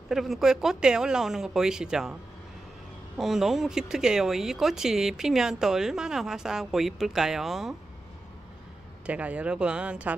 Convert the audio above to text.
여러분 꽃대 올라오는 거 보이시죠? 너무 기특해요. 이 꽃이 피면 또 얼마나 화사하고 이쁠까요? 제가 여러 번 잘.